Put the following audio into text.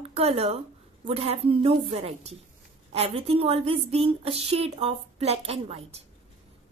Color would have no variety, everything always being a shade of black and white.